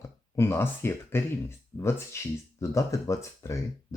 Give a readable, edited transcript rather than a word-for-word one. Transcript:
У нас є така рівність. 26 додати 23.